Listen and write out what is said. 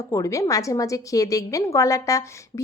করবে। মাঝে মাঝে খেয়ে দেখবেন গলাটা।